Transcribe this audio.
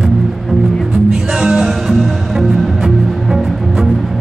Be loved.